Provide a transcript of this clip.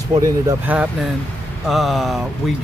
What ended up happening, we